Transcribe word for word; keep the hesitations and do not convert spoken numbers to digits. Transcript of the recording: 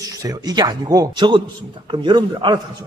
주세요. 이게 아니고 적어 놓습니다. 그럼 여러분들 알아서 가져가세요.